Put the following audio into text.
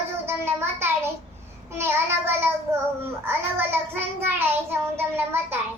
હું તમને બતાડીશ અને અલગ અલગ અલગ અલગ શણગારાય છે, હું તમને બતાડીશ.